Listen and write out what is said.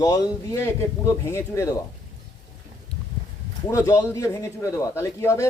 জল দিয়ে একে পুরো ভেঙে চুরে দেওয়া, পুরো জল দিয়ে ভেঙে চুরে দেওয়া। তাহলে কি হবে?